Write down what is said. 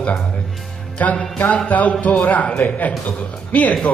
Cantautorale, ecco. Mirko.